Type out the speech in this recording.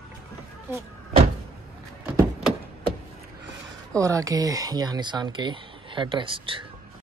और आगे यहाँ निसान के हेडरेस्ट।